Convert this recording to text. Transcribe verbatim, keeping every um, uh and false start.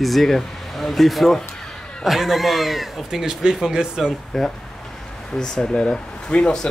Die Serie. Die Flo. Hier nochmal auf den Gespräch von gestern. Ja, das ist halt leider. Queen of the